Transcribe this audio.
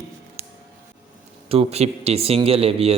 250 single ABS।